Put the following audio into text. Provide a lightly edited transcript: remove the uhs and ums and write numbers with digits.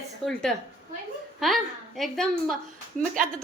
उलट. हा, एकदम. मी आता.